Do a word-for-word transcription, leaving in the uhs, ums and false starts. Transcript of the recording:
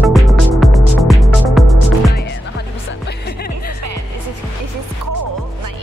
Night in, a hundred percent. It depends. If it's, if it's cold, night.